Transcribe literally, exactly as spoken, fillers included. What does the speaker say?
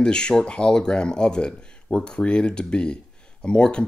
This short hologram of it were created to be. A more